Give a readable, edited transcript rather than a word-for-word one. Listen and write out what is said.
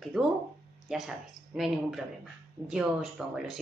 Skidoo, ya sabéis, no hay ningún problema. Yo os pongo los